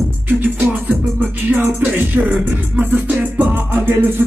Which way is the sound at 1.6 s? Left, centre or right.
Right.